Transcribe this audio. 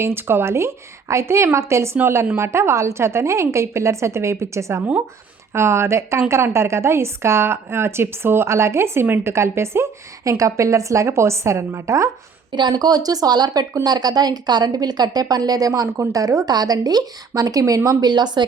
వేయించుకోవాలి. అయితే మాకు తెలిసిన వాళ్ళు అనమాట, వాళ్ళ చేతనే ఇంకా ఈ పిల్లర్స్ అయితే వేయించేసాము. అదే కంకర అంటారు కదా, ఇసుక, చిప్స్ అలాగే సిమెంట్ కలిపేసి ఇంకా పిల్లర్స్ లాగా పోస్తారనమాట. మీరు అనుకోవచ్చు సోలార్ పెట్టుకున్నారు కదా ఇంకా కరెంట్ బిల్ కట్టే పని లేదేమో అనుకుంటారు. కాదండి, మనకి మినిమం బిల్ వస్తుంది.